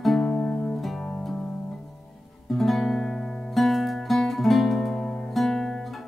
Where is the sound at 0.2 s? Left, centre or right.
Left.